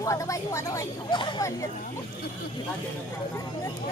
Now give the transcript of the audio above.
உதவாங்கி உதவாங்கி உதவாங்கி.